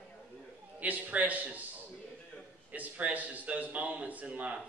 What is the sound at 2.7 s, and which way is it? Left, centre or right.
A man's voice, right.